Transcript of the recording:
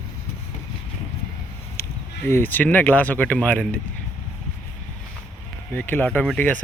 ఈ చిన్న గ్లాస్ ఒకటి మారింది. వెహికల్ ఆటోమేటిక్గా.